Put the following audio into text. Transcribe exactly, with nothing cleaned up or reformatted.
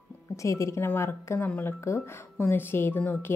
ചെയ്തിരിക്കുന്ന വർക്ക് നമ്മൾക്ക് ഒന്ന് ചെയ്ത് നോക്കി.